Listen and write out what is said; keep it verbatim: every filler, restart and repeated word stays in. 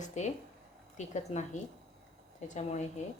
ते टिकत नाही, त्याच्यामुळे हे.